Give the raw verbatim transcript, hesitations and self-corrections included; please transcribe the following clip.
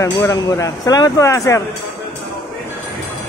Murang-mura. Salamat po ha, sir.